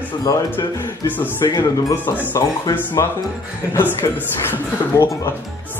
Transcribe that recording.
So Leute, die so singen und du musst das Songquiz machen. Das könntest du gerade für Mo machen.